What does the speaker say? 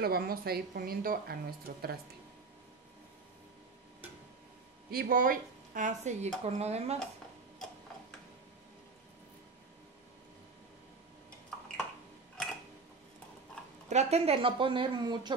Lo vamos a ir poniendo a nuestro traste. Y voy a seguir con lo demás. Traten de no poner mucho.